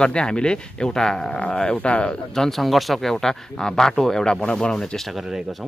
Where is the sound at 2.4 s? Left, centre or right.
Centre.